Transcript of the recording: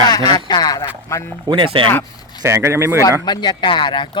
ใช่ไหม อากาศอ่ะมัน อู้เนี่ยแสงแสงก็ยังไม่มืดเนาะ ส่วนบรรยากาศอ่ะก็